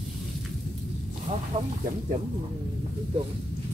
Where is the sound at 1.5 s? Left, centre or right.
Centre.